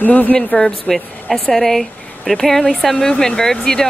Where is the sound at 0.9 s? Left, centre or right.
Centre.